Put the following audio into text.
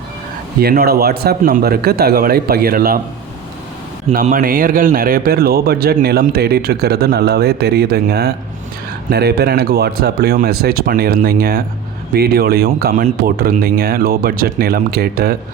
என்னோடய வாட்ஸ்அப் நம்பருக்கு தகவலை பகிரலாம். நம்ம நேயர்கள் நிறைய பேர் லோ பட்ஜெட் நிலம் தேடிட்டுருக்கிறது நல்லாவே தெரியுதுங்க. நிறைய பேர் எனக்கு வாட்ஸ்அப்லேயும் மெசேஜ் பண்ணியிருந்தீங்க, வீடியோலையும் கமெண்ட் போட்டிருந்தீங்க லோ பட்ஜெட் நிலம் கேட்டு.